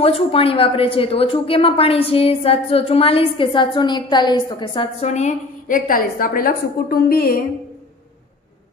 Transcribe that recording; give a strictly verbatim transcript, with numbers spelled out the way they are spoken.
ઓછું પાણી વાપરે છે. તો ઓછું કેમાં પાણી છે? સાતસો ચુમ્માલીસ કે સાતસો ને એકતાલીસ? તો કે સાતસો ને એકતાલીસ. તો આપણે લખશું કુટુંબ બે.